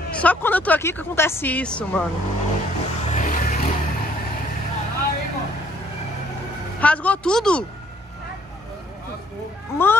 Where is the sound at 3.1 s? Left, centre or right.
Left.